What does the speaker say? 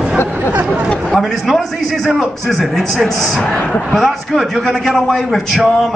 I mean, it's not as easy as it looks, is it? But that's good. You're going to get away with charm.